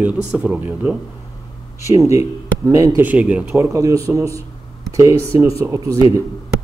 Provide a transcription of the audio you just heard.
Oluyordu? 0 oluyordu. Şimdi menteşeye göre tork alıyorsunuz. T sinusu 37.